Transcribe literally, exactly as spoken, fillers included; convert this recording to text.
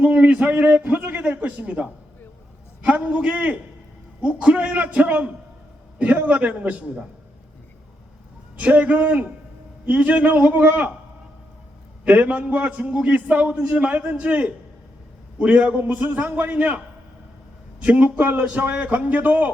중국 미사일의 표적이 될 것입니다. 한국이 우크라이나처럼 폐허가 되는 것입니다. 최근 이재명 후보가 대만과 중국이 싸우든지 말든지 우리하고 무슨 상관이냐? 중국과 러시아와의 관계도.